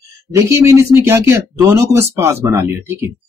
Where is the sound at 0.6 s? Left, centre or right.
Centre.